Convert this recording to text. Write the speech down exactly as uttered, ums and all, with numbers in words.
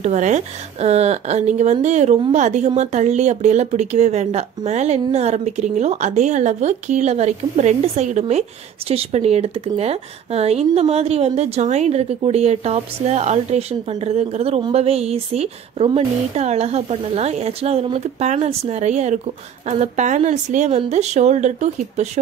வரேன். நீங்கள் வந்து ரொம்ப அதிகமாக தள்ளி அப்படியெல்லாம் பிடிக்கவே வேண்டாம். மேலே என்ன ஆரம்பிக்கிறீங்களோ அதே அளவு கீழே வரைக்கும் ரெண்டு சைடுமே ஸ்டிச் பண்ணி எடுத்துக்குங்க. இந்த மாதிரி வந்து ஜாயிண்ட் இருக்கக்கூடிய டாப்ஸில் ஆல்ட்ரேஷன் பண்ணுறதுங்கிறது ரொம்பவே ஈஸி. ரொம்ப நீட்டாக அழகாக பண்ணலாம். ஆக்சுவலாக அது நம்மளுக்கு பேனல்ஸ் நிறைய இருக்கும். அந்த பேனல்ஸ்லேயே வந்து shoulder to hip.